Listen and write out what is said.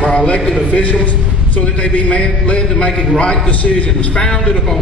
Our elected officials so that they be led to making right decisions founded upon